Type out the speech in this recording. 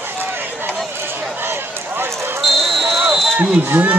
He was winning.